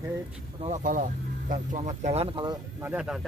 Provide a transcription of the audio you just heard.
Penolak bala dan selamat jalan kalau nanti ada.